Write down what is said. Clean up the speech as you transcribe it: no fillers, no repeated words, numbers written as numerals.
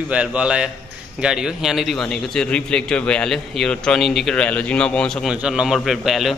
भ्याल्भवाला गाडी हो। यहाँनिर भनेको चाहिँ रिफ्लेक्टर भइहाल्यो, यो टर्न इन्डिकेटर हेलोजिनमा पाउन सक्नुहुन्छ, नम्बर प्लेट भइहाल्यो।